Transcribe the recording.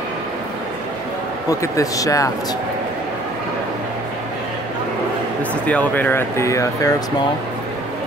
Look at this shaft. This is the elevator at the Fair Oaks Mall.